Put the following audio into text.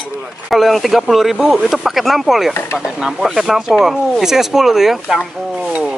Kalau yang 30.000 itu paket nampol ya? Paket nampol. Paket nampol. Isinya 10 tuh ya? Campur.